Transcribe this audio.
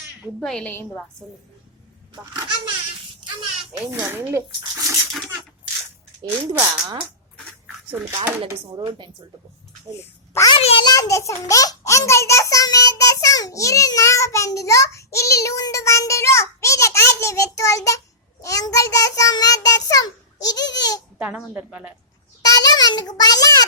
Good bye இல்லை, ஏந்து வா சொல்லு. வா, ஏந்து வா, நில்லு, ஏந்து வா சொல்லு. பாரு எல்லா தேசம் ஒரு ஒரு டைம் சொல்லிட்டு போ, சொல்லு. பாரு எல்லா தேசம் எங்கள் தேசம் தேசம் இரு நாக பண்டிலோ ಇಲ್ಲಿ உண்டு ಬಂದಿಲೋ வீட காட்டில் வெத்துவல்து எங்கள் தேசம் தேசம் இது. தனவந்தர் பல. தலைவனுக்கு பல.